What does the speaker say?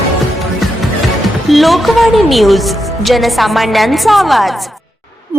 Lokvani news, जनसामान्यांचा आवाज.